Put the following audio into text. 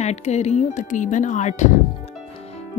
Add कर रही हूँ तकरीबन 8।